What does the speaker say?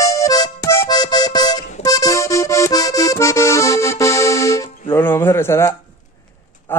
Luego nos vamos a regresar a